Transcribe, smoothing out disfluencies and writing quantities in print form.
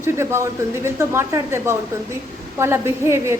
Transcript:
కూర్చుంటే బాగుంటుంది, వీళ్ళతో మాట్లాడితే బాగుంటుంది, వాళ్ళ బిహేవియర్.